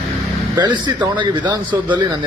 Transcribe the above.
ಬೆಳೆಸಿ ತಗೊಂಡೋಗಿ ವಿಧಾನಸೌಧದಲ್ಲಿ ನನ್ನ.